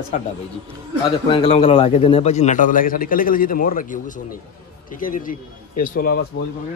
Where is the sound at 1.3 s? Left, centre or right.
Centre.